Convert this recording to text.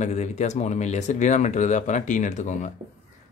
இருக்குது? வித்தியாசமாக ஒன்றுமே இல்லையா? சரி, டினாமினேட்டர் இருக்குது, அப்போனா டீன்னு எடுத்துக்கோங்க.